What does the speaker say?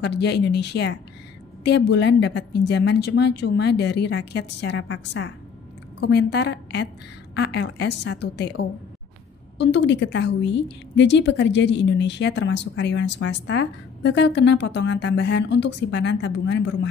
Pekerja Indonesia. Tiap bulan dapat pinjaman cuma-cuma dari rakyat secara paksa. Komentar @als1to. Untuk diketahui, gaji pekerja di Indonesia termasuk karyawan swasta bakal kena potongan tambahan untuk simpanan tabungan perumahan.